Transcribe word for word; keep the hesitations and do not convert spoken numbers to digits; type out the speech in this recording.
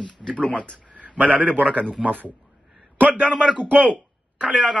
Diplomate Mali, ale de bɔra ka nin kuma fɔ ko Danemark ko k'ale y'a ka.